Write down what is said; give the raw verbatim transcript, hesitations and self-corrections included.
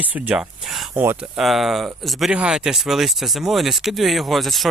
Суддя. От, е, зберігає теж своє листя зимою, не скидує його, за що.